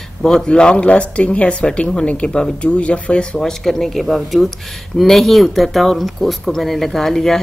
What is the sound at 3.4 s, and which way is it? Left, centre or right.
Speech, centre.